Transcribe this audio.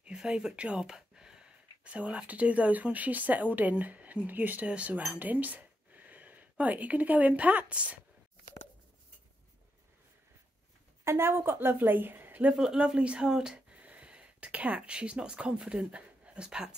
Your favourite job. So we'll have to do those once she's settled in and used to her surroundings. Right, you're going to go in, Pats? And now I've got Lovely. Lovely's hard to catch. She's not as confident as Pats.